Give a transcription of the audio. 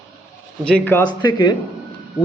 যে গাছ থেকে।